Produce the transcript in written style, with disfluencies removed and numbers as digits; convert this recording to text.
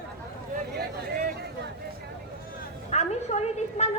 আমি শহীদ ইসমাইল।